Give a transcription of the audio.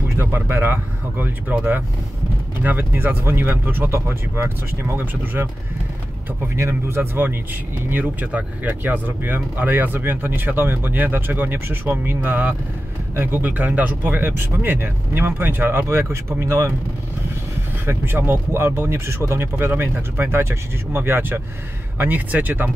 Pójść do barbera, ogolić brodę i nawet nie zadzwoniłem, to już o to chodzi, bo jak coś nie mogłem, przedłużyłem, to powinienem był zadzwonić i nie róbcie tak, jak ja zrobiłem, ale ja zrobiłem to nieświadomie, bo nie wiem, dlaczego nie przyszło mi na Google Kalendarzu przypomnienie. Nie mam pojęcia, albo jakoś pominąłem w jakimś amoku, albo nie przyszło do mnie powiadomienie, także pamiętajcie, jak się gdzieś umawiacie, a nie chcecie tam.